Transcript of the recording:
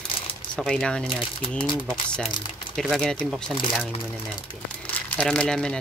So, kailangan na nating buksan. Pero bago natin buksan, bilangin muna natin para malaman natin.